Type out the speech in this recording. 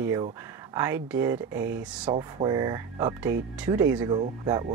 I did a software update 2 days ago that